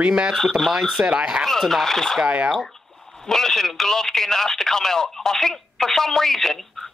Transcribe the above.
Rematch with the mindset, I have to knock this guy out? Well, listen, Golovkin has to come out. I think for some reason,